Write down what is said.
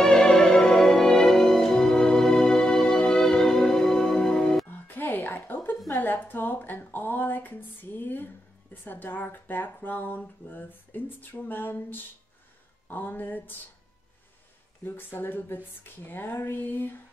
Okay, I opened my laptop and all I can see is a dark background with instrument on it. Looks a little bit scary.